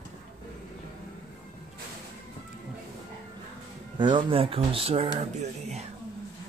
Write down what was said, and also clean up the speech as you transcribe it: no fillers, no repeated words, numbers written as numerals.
Well, that goes our beauty.